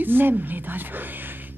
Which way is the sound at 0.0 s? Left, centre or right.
Right.